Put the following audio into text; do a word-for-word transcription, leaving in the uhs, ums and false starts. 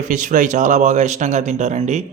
Fish fry చాలా బాగా ఇష్టంగా తింటారండి.